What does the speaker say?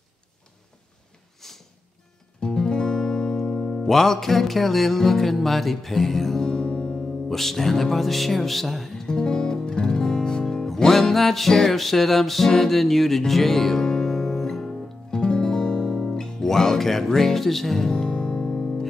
Wildcat Kelly, looking mighty pale, was standing by the sheriff's side. When that sheriff said, "I'm sending you to jail," Wildcat raised his head.